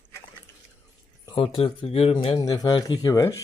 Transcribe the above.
Ortalıkta görünmeyen Nefertiti var.